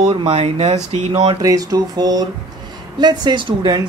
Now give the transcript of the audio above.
Minus T naught raised to 4. Let's say students,